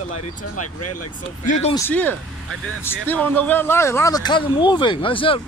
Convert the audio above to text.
The light, it turned like red, like so fast. You don't see it. I didn't see it. Still on the red light. A lot of cars moving. I said.